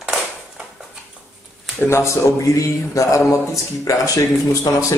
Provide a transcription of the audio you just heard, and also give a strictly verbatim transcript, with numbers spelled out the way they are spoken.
Jedná se o bílý nearomatický prášek, my jsme tam asi.